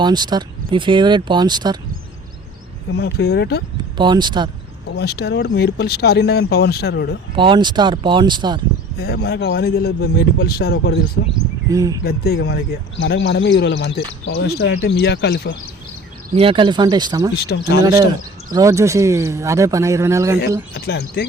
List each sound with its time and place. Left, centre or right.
0.0 s speech: centre
2.9 s speech: left
3.9 s speech: centre
4.9 s speech: left
7.3 s speech: centre
9.0 s speech: left
11.7 s speech: centre
12.0 s speech: left
16.3 s speech: centre
17.3 s speech: left
18.5 s speech: centre
20.7 s speech: left